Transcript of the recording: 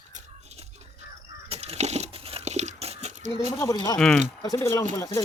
நீங்கள் இந்த மட்டும் போடுறீங்களா? ம். செண்டு கல்லாம் ஒன்றும் போடல.